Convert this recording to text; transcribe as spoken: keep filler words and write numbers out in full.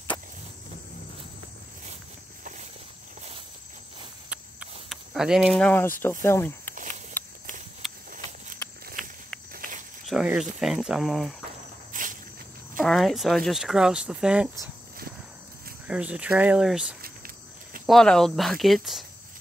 I didn't even know I was still filming. So here's the fence I'm on. Alright, so I just crossed the fence. There's the trailers. A lot of old buckets.